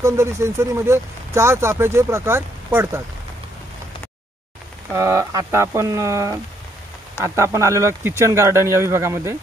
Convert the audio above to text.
एकंदरीत सेन्सरीमध्ये 4 चाफ्याचे प्रकार पडतात. आता आपण आलेलो आहे किचन गार्डन या विभागामध्ये.